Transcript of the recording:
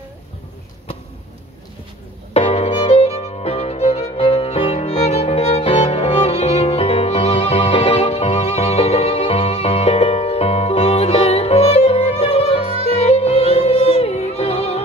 Cordero de Dios que quitas.